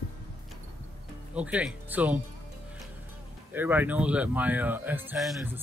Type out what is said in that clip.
Okay, so everybody knows that my S10 is a